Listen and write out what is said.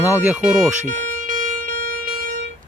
Сигнал є хороший.